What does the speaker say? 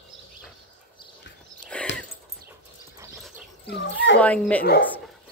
Flying mittens.